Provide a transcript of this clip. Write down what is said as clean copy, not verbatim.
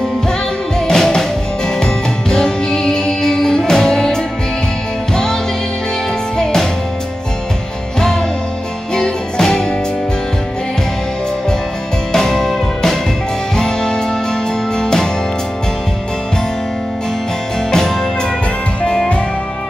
My man. Lucky you were to be holding his hands. Holly, you've taken my man.